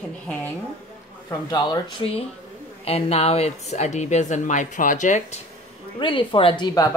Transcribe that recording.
Can hang from Dollar Tree, and now it's Adiba's and my project. Really for Adiba,